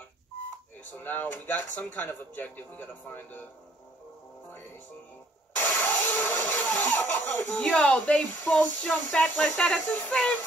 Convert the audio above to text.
Okay, so now we got some kind of objective. We gotta find a key. Yo, they both jump back like that at the same